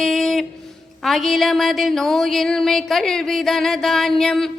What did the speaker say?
அகிலமதில் நோயின்மை கல்வி தனதானியம்.